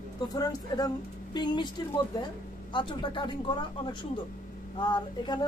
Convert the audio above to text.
তো ফ্রেন্ডস, এটা পিঙ্ক মিষ্টির মধ্যে আঁচলটা কাটিং করা অনেক সুন্দর। আর এখানে।